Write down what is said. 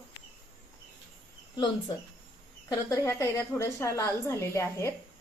लोणचं. खरं तर ह्या कैऱ्या थोड्याशा लाल झालेल्या आहेत.